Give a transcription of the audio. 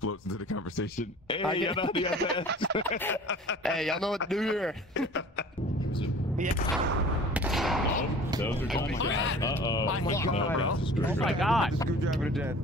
Floats into the conversation. Hey, y'all know how to. Hey, y'all know what to do here. Yeah. Oh, those are gunshots. Uh-oh. Oh my god. Oh my god. Screwdriver to death.